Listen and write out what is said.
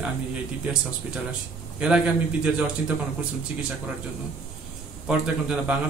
আমি এই ডিপিআরসি হসপিটালে আসি। এর আগে আমি বিদেশ যাওয়ার চিন্তা ভাবনা করছিলাম চিকিৎসা করার জন্য, পরে দেখলাম যে বাংলাদেশ।